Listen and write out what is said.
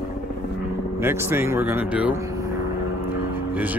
Next thing we're gonna do is